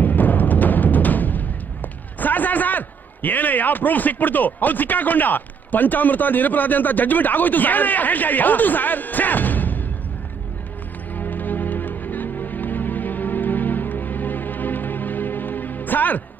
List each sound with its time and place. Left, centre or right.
0.0 s music: left
2.1 s a man's voice: left
11.1 s music: left